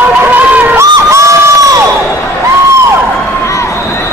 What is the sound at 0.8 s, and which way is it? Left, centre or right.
Crowd, right.